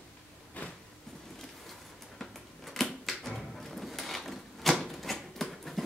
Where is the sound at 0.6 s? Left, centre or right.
Left.